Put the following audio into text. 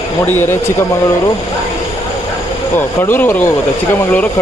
ಮೂಡಿಗೆರೆ, ಚಿಕ್ಕಮಗಳೂರು, ಓ ಕಡೂರುವರೆಗೂ ಹೋಗುತ್ತೆ. ಚಿಕ್ಕಮಗಳೂರು.